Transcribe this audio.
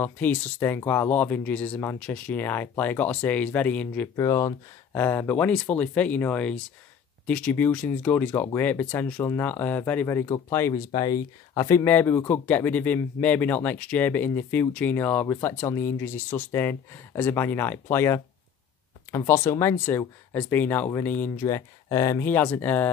He's sustained quite a lot of injuries as a Manchester United player. Got to say, he's very injury prone. But when he's fully fit, you know, his distribution's good. He's got great potential in that. Very, very good player, is Bailly. I think maybe we could get rid of him. Maybe not next year, but in the future, you know, reflect on the injuries he's sustained as a Man United player. And Fosu-Mensah has been out with a knee injury. He hasn't